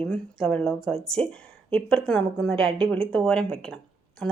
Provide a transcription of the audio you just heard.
ഒക്കെ വെള്ളമൊക്കെ വെച്ച് ഇപ്പുറത്ത് നമുക്കൊന്നൊരു അടിപൊളി തോരൻ വെക്കണം.